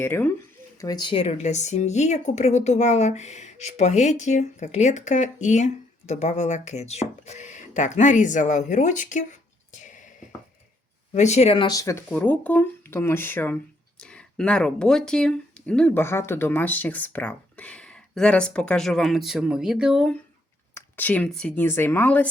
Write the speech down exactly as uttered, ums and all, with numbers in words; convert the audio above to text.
Вечерю для сім'ї, яку приготувала, шпагеті, котлетка і додала кетчуп. Так, нарізала огірочків. Вечеря на швидку руку, тому що на роботі, ну і багато домашніх справ. Зараз покажу вам у цьому відео, чим ці дні займалася.